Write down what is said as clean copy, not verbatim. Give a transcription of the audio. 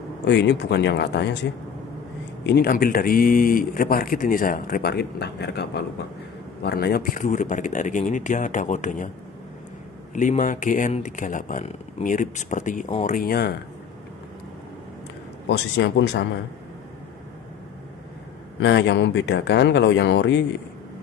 Oh, ini bukan yang katanya sih. Ini ambil dari Reparkit ini saya. Reparkit entah merek apa lupa. Warnanya biru Reparkit Air King ini dia ada kodenya 5GN38, mirip seperti orinya. Posisinya pun sama. Nah, yang membedakan kalau yang ori